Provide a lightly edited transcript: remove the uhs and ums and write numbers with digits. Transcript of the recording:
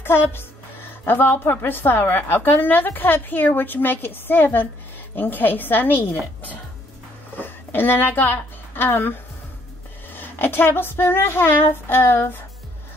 Cups of all-purpose flour. I've got another cup here which make it 7 in case I need it. And then I got a tablespoon and a half of